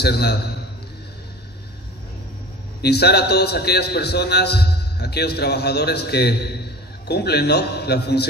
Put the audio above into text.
Hacer nada. Instar a todas aquellas personas, aquellos trabajadores que cumplen, ¿no?, la función.